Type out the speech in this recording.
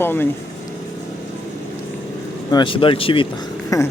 Повнені. До речі, Дольче Віта.